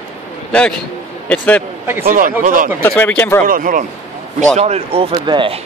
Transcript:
Look, it's the... Hold on, hold on. That's where we came from. Hold on, hold on. We started over there.